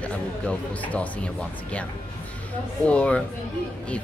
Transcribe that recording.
I would go for Stasinger once again. Or if